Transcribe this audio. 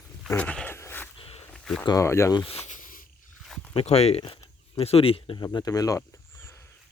นี่ก็ยัง ไม่ค่อยไม่สู้ดีนะครับ น่าจะไม่รอด